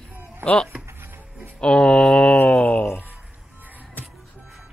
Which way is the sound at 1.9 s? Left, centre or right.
Centre.